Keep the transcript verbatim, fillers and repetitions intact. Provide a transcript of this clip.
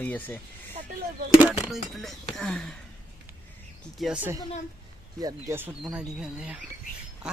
আছে। ইয়াত লৈ পেলাই কি কি আছে ইয়াত গেছত বনাই দিবি।